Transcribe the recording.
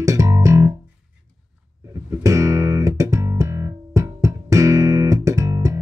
(no speech)